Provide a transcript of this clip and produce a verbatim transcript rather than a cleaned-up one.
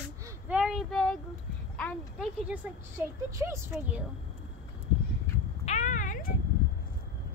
Very big, and they could just like shade the trees for you. And.